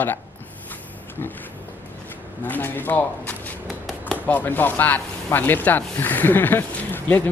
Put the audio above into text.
อะนะในนี้เบาะเป็นเบาะปาดปาดเรียบจัด เรียบจน